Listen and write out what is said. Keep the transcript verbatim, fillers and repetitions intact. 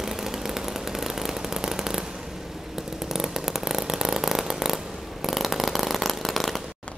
(no speech)